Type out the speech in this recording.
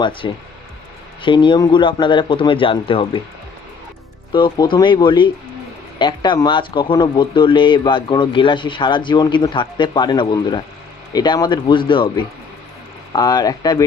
আছে, সেই নিয়মগুলো আপনাদের প্রথমে জানতে হবে। তো প্রথমেই বলি, একটা মাছ কখনো বোতলে বা কোনো গ্লাসে সারা জীবন কিন্তু থাকতে পারে না বন্ধুরা, এটা আমাদের বুঝতে হবে। আর একটা।